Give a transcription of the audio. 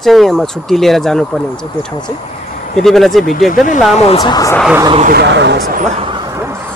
चाहिँ म छुट्टी लिएर जानुपर्ने हुन्छ त्यो ठाउँ चाहिँ। त्यति बेला चाहिँ भिडियो एकदमै लामो हुन्छ, साथीहरूलाई अलिकति गाह्रो हुन सक्ला।